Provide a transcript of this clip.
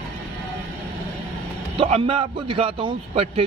तो अब मैं आपको दिखाता हूँ पट्टे।